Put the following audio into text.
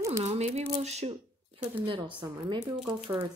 I don't know, maybe we'll shoot for the middle somewhere. Maybe we'll go for